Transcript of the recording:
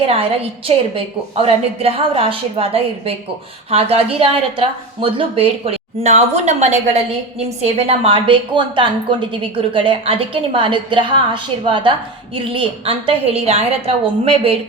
ರಾಯರ ಇಚ್ಛೆ ಇರಬೇಕು, ಅವರ ಅನುಗ್ರಹ, ಅವರ ಆಶೀರ್ವಾದ ಇರಬೇಕು. ಹಾಗಾಗಿ ರಾಯರ ಹತ್ರ ಮೊದಲು ಬೇಡ್ಕೊಳ್ಳಿ. ನಾವು ನಮ್ಮ ಮನೆಗಳಲ್ಲಿ ನಿಮ್ಮ ಸೇವೆನ ಮಾಡಬೇಕು ಅಂತ ಅಂದ್ಕೊಂಡಿದ್ದೀವಿ ಗುರುಗಳೇ, ಅದಕ್ಕೆ ನಿಮ್ಮ ಅನುಗ್ರಹ ಆಶೀರ್ವಾದ ಇರಲಿ ಅಂತ ಹೇಳಿ ರಾಯರ ಹತ್ರ ಒಮ್ಮೆ ಬೇಡ್ಕೊಳ್ಳಿ.